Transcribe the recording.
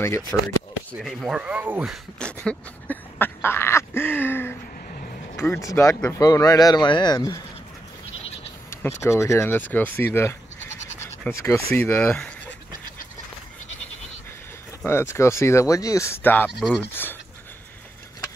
Get furry dogs anymore. Oh! Boots knocked the phone right out of my hand. Let's go over here and let's go see the, would you stop, Boots?